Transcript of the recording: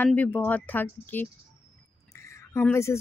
भी बहुत था क्योंकि हम इसे।